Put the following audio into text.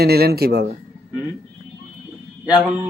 নিলেন কিভাবে? হুম, এখন।